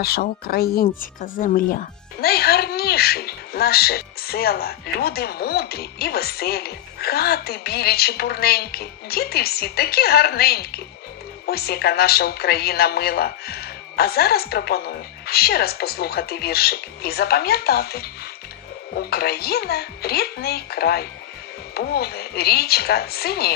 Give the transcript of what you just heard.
Наша українська земля. Найгарніший наші села, люди мудрі і веселі, хати білі чепурненькі, діти всі такі гарненькі. Ось яка наша Україна мила. А зараз пропоную ще раз послухати віршик і запам'ятати. Україна — рідний край, поле, річка, синє.